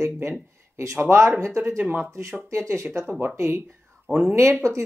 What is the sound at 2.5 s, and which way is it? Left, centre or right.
A woman's voice, right.